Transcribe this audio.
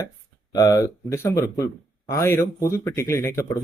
டிசம்பருக்குள் 1000 புது பெட்டிகள் இணைக்கப்படும்.